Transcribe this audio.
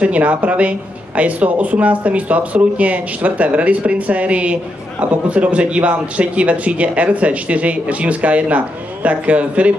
Přední nápravy a je z toho 18. místo absolutně, čtvrté v Rally Sprint sérii a pokud se dobře dívám, třetí ve třídě RC4 Římská 1. Tak Filip.